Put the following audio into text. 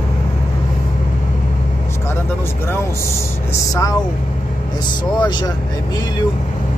Os caras andam nos grãos, é sal, é soja, é milho.